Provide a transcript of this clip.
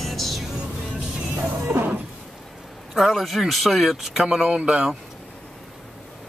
Well, as you can see, it's coming on down.